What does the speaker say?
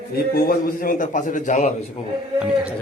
এই যে প্রভুপাদ বসেছে এবং তার পাশে একটা জানলা রয়েছে প্রভু। আমি।